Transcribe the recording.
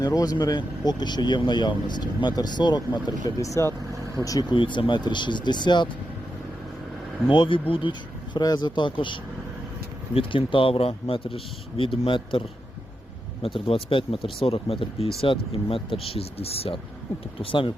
Розміри поки що є в наявності. 1,40 м, 1,50 м, очікується 1,60 м. Нові будуть фрези також від Кентавра, метр, від метр, 1,25 м, 1,40 м, 1,50 м і 1,60 м. Ну, тобто самі.